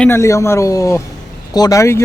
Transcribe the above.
Finally અમારો code આવી ગયો.